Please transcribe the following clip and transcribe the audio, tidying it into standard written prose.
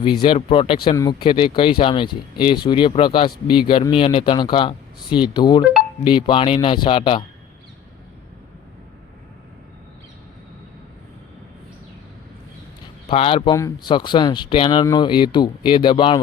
વિઝર protection મુખ્યત્વે કઈ સામે છે? એ સૂર્યપ્રકાશ, બી ગરમી અને તણખા, સી ધૂળ, ડી પાણીના છાંટા. Fire pump suction સ્ટ્રેનરનો હેતુ? એ દબાણ.